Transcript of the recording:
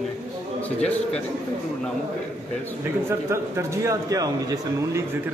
Suggest करें फिर नामों पे बहस। लेकिन सर, तरजीहात क्या होंगी? जैसे नून लीग जिक्र।